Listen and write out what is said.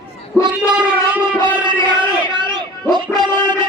కుందూరు రామగోపాల్ రెడ్డి గారు.